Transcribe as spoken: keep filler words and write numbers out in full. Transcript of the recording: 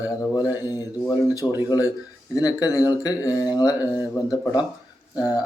അതുപോലെ ഇതുപോലുള്ള ചൊറികൾ, ഇതിനൊക്കെ നിങ്ങൾക്ക് ഞങ്ങളെ ബന്ധപ്പെടാം.